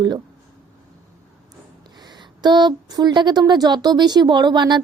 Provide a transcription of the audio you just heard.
তো ফুলটাকে তোমরা যত বেশি বড় বানাতে।